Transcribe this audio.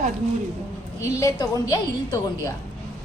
13 ಇದು. ಇಲ್ಲೇ ತಗೊಂಡ್ಯಾ, ಇಲ್ಲಿ ತಗೊಂಡ್ಯಾ?